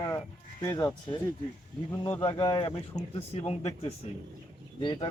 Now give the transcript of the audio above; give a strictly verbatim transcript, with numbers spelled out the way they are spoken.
Page আছে, জি জি। বিভিন্ন জায়গায় আমি শুনতেছি এবং দেখতেছি যে এটা।